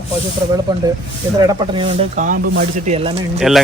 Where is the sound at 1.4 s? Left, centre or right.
Centre.